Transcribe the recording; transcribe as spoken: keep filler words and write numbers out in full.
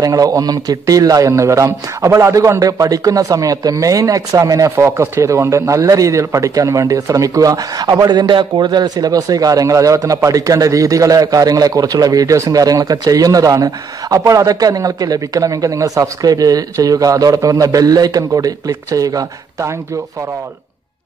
കാര്യങ്ങളോ ഒന്നും കിട്ടിയില്ല എന്ന് വരാം. അപ്പോൾ അതുകൊണ്ട് പഠിക്കുന്ന സമയത്ത് മെയിൻ എക്സാമിനെ ഫോക്കസ് ചെയ്തുകൊണ്ട് നല്ല രീതിയിൽ പഠിക്കാൻ വേണ്ടി ശ്രമിക്കുക. അപ്പോൾ ഇതിന്റെ കൂടുതൽ സിലബസ് കാര്യങ്ങൾ, അതേപോലെ തന്നെ പഠിക്കേണ്ട രീതികളെ കാര്യങ്ങളെ കുറിച്ചുള്ള വീഡിയോസും കാര്യങ്ങളൊക്കെ ചെയ്യുന്നതാണ്. അപ്പോൾ അതൊക്കെ നിങ്ങൾക്ക് ലഭിക്കണമെങ്കിൽ നിങ്ങൾ സബ്സ്ക്രൈബ് ചെയ്യുക, അതോടൊപ്പം തന്നെ ബെല്ലൈക്കൺ കൂടി ക്ലിക്ക് ചെയ്യുക. Thank you for all.